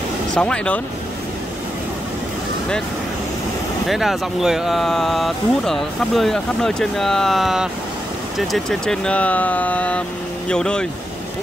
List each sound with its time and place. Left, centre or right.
0.3 s speech: centre
3.8 s speech: centre